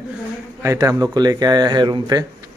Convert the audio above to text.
आइता हम लोग को लेके आया है रूम पे।